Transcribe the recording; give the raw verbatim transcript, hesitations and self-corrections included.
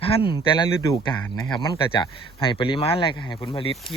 พันธุ์แต่ละฤดูกาลนะครับ มันก็จะให้ปริมาณและก็ให้ผลผลิตที่